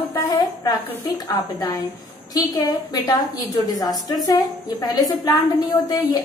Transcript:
होता है? प्राकृतिक आपदाएं। ठीक है बेटा, ये जो डिजास्टर्स हैं ये पहले से प्लान्ड नहीं होते, ये।